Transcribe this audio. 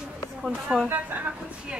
Und voll.